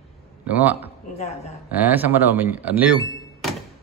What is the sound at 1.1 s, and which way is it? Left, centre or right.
Speech, centre.